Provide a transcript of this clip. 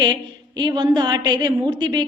ಈ ಒಂದು ಆಟ ಇದೆ. ಮೂರ್ತಿ.